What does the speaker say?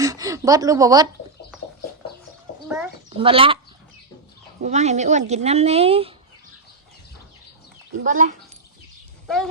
เบิดหรือบ่เบิด เบิด เบิดละ บ่มาให้แม่อ้วนกินน้ำแน่ กินเบิดละ